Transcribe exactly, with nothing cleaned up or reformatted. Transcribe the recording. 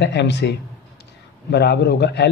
M से बराबर होगा एल।